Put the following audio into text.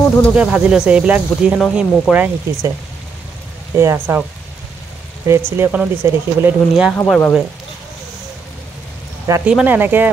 ধুনুকৈ ভাজি লৈছে। এইবিলাক বুদ্ধি হেনো সি মোৰ পৰাই শিকিছে। এয়া চাওক, ৰেড চিলি অকণো দিছে দেখিবলৈ ধুনীয়া হ'বৰ বাবে। ৰাতি মানে এনেকৈ।